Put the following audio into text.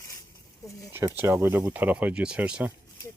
Kepçeyi böyle bu tarafa geçersen.